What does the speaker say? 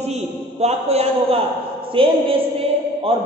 तो आपको याद होगा सेम बेस पे और।